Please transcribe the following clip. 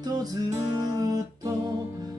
とずっと。